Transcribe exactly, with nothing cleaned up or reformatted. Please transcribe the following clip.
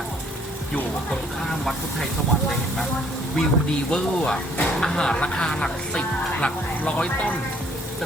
อยู่ตรงข้ามวัดพุทธไทยสวรรค์เลยเห็นไหมวิวดีเวอร์อะอาหารราคาหลักสิบหลักร้อยต้น